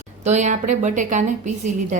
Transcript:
તો અહીંયા આપણે બટેકાને પીસી લીધા.